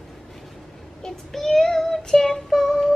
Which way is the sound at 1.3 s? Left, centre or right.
Centre.